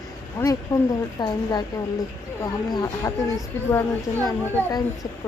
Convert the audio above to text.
অনেকক্ষণ ধরে টাইম লাগে ওর লিখতে। তো আমি হাতের স্পিড বাড়ানোর জন্য আমি ওকে টাইম সেট করে।